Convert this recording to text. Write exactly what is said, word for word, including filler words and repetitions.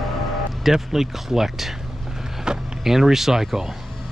Definitely collect and recycle.